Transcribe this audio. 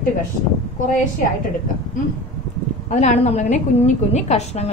8 കഷ്ണം കുറേശ്ശെയായിട്ട് എടുക്കാം. അതിനാണ് നമ്മളിങ്ങനെ കുഞ്ഞി കുഞ്ഞി കഷ്ണങ്ങൾ.